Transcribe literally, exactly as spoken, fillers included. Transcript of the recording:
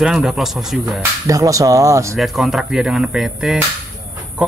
Kebetulan udah close house juga. Udah close house. Lihat kontrak dia dengan P T, kok.